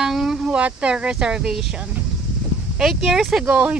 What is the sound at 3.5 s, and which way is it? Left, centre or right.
Speech, centre.